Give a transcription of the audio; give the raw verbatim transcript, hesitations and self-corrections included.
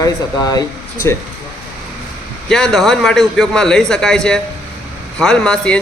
શકાય છે. ક્યાં દહન માટે ઉપયોગમાં લઈ શકાય છે? હાલમાં સીએનજી.